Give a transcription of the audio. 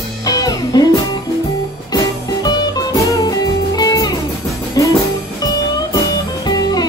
(no speech)